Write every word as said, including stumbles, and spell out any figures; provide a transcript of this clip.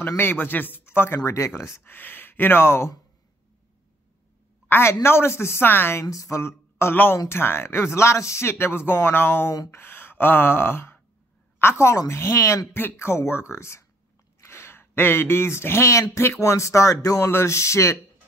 To me was just fucking ridiculous. You know, I had noticed the signs for a long time. It was a lot of shit that was going on. Uh, I call them hand-picked co-workers. They, these hand-picked ones start doing little shit.